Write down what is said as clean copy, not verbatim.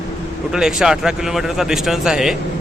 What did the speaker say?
Total 118 किलोमीटरचा distance आहे.